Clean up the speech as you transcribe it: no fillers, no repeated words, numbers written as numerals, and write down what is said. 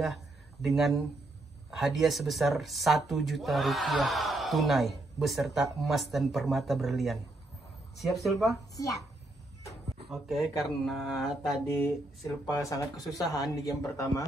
Dengan hadiah sebesar 1 juta rupiah tunai beserta emas dan permata berlian. Siap, Silpa? Siap. Oke, karena tadi Silpa sangat kesusahan di game pertama.